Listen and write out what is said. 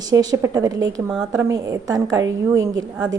വിശേഷപ്പെട്ടവരിലേക്ക് മാത്രമേ എത്താൻ കഴിയൂ എങ്കിൽ.